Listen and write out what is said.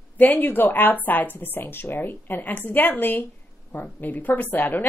Then you go outside to the sanctuary and accidentally, or maybe purposely, I don't